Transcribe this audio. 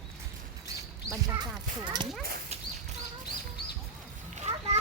บรรยากาศสวนนะ